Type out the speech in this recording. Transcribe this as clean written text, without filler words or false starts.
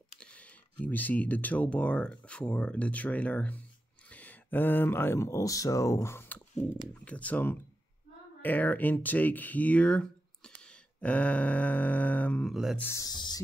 Here we see the tow bar for the trailer. I'm also, we got some air intake here. Let's